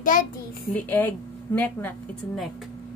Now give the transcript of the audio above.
Daddy's. Lieg. Neck na. It's a neck.